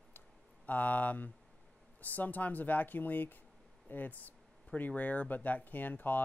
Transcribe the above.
Sometimes a vacuum leak, it's pretty rare, but that can cause